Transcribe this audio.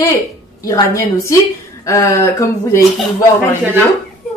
Et iranienne aussi, comme vous avez pu le voir dans les vidéos.